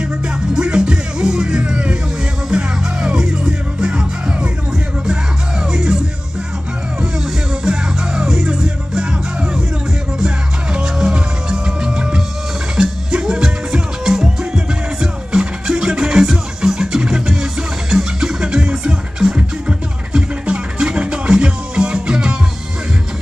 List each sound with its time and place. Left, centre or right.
0.6 s music: centre
7.6 s music: centre